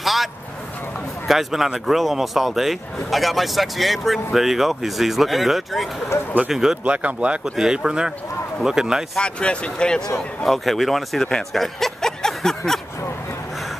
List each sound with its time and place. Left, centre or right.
0.0 s vehicle: centre
1.2 s speech: centre
6.8 s speech: centre
7.4 s speech: centre
9.1 s speech: centre